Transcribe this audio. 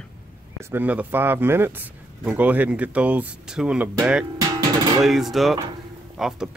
It's been another 5 minutes. I'm gonna go ahead and get those two in the back that are glazed up off the